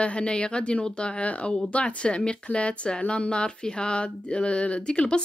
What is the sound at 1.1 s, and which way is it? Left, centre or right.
Speech, left.